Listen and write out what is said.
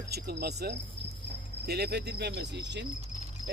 Çıkılması, telef edilmemesi için.